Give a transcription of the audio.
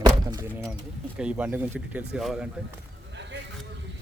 మొత్తం జెన్యున్ ఉంది. ఇంకా ఈ బండి గురించి డీటెయిల్స్ కావాలంటే.